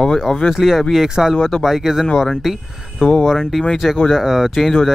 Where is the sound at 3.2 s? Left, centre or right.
Centre.